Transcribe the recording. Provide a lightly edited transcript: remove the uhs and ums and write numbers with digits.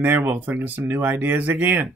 There we'll think of some new ideas again.